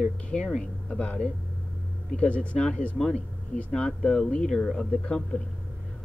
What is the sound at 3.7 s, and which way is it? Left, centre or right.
Speech, centre.